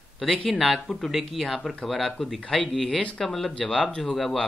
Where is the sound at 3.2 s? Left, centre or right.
Centre.